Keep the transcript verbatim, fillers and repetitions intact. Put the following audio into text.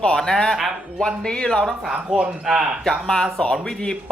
ก่อนนะฮะ ครับ วันนี้เราทั้ง สาม คน อ่า จะมาสอนวิธี